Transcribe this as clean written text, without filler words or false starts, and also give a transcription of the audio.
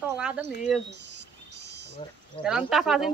Atolada mesmo. Ela não tá fazendo.